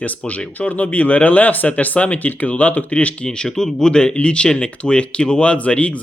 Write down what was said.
Ти спожив. Чорно-біле реле, все те ж саме, тільки додаток трішки інший. Тут буде лічильник твоїх кіловат за рік,